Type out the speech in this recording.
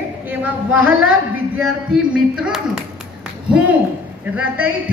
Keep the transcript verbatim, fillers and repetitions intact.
એવા વહાલા વિદ્યાર્થી મિત્રોનું હું હૃદયથી.